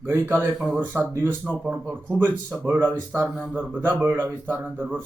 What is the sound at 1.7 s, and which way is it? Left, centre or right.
Speech, centre.